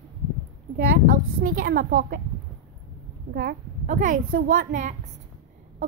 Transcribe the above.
Okay, I'll sneak it in my pocket. Okay. Okay, so what next?